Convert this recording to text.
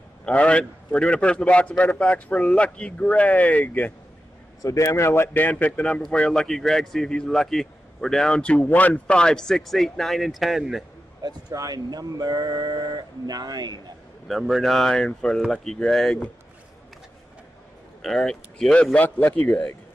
All right, we're doing a personal box of artifacts for Lucky Greg. So Dan, I'm going to let Dan pick the number for you, Lucky Greg, see if he's lucky. We're down to 1, 5, 6, 8, 9, and 10. Let's try number 9. Number 9 for Lucky Greg. All right, good luck, Lucky Greg.